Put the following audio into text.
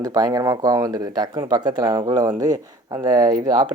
வந்து பயங்கரமாக கோவம் வந்துடுது. டக்குன்னு பக்கத்தில் எனக்குள்ளே வந்து அந்த இது.